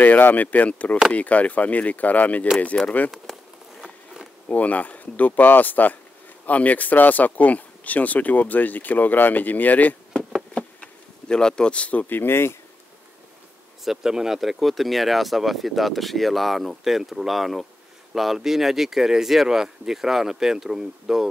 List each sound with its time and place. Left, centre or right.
0.0 s speech: left
2.8 s speech: centre
3.8 s insect: centre
4.5 s speech: left
10.5 s bee: centre
12.2 s speech: left
13.8 s speech: centre